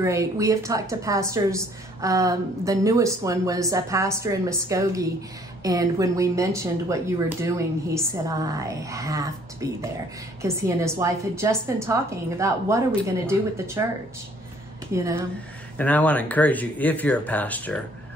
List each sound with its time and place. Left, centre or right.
0.0 s a woman's voice: centre
15.8 s speech: centre